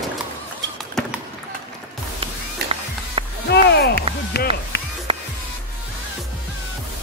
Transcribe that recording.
Oh, good girl.